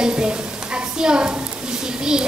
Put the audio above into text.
Sempre. Acción, disciplina.